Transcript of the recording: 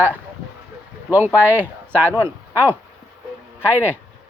ลงไปสานุ่น เอ้า ใครเนี่ย